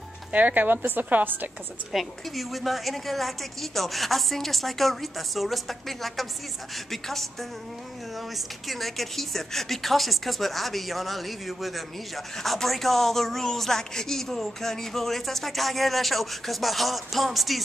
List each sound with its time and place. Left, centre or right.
0.3 s speech: right
1.9 s a woman's voice: centre
8.4 s a woman's voice: centre